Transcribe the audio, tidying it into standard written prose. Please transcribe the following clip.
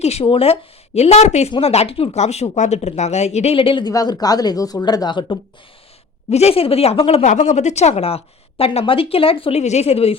ஷோவில் எல்லாரும் பேசும்போது அந்த ஆட்டிடியூட் காமிச்சு உட்காந்துட்டு இருந்தாங்க. இடையில இடையில திவாகர் காதில் ஏதோ சொல்கிறதாகட்டும், விஜய் சேதுபதி அவங்க மதிச்சாங்களா, தன்னை மதிக்கலைன்னு சொல்லி விஜய் சேதுபதி.